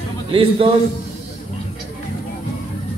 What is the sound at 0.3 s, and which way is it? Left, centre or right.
Speech, right.